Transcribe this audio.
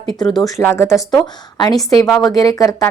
पितृदोष लागत असतो आणि सेवा वगैरे करताना.